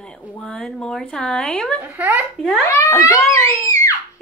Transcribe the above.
One more time. Uh-huh. Yeah? Okay.